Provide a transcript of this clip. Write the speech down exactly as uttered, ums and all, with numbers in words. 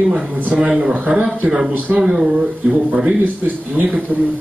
Национального характера, обуславливала его порывистость и некоторую.